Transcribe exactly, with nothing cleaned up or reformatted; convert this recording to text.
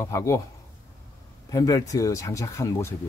하고 팬벨트 장착한 모습이.